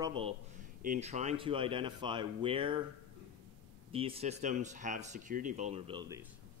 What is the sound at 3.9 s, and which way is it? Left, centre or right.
Speech, centre.